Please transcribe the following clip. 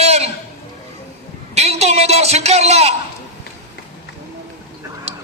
दिल तो उमेदवार स्वीकारला.